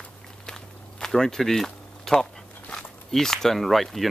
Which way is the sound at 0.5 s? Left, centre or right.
Centre.